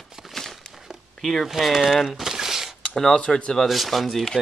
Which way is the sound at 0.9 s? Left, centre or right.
Centre.